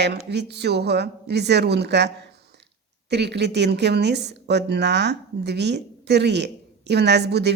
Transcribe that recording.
Від цього візерунка три клітинки вниз, одна, дві, три. І в нас буде.